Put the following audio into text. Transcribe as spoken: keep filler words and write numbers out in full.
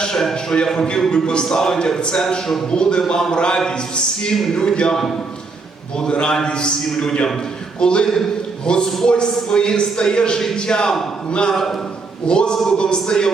Що я хотів би поставити акцент, що буде вам радість всім людям. Буде радість всім людям. Коли Господь своє стає життям, на Господом стає.